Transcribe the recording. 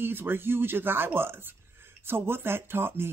were huge as I was. So what that taught me